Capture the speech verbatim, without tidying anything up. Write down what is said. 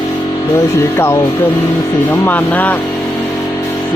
โดยสีเก่าเป็นสีน้ำมันนะฮะ